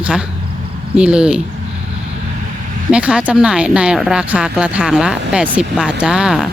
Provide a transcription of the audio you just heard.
คะ นี่เลย แม่ค้าจำหน่ายในราคากระถางละ 80 บาทจ้า